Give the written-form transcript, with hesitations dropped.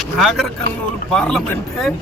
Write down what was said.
Nagar Kurnool పార్లమెంటే.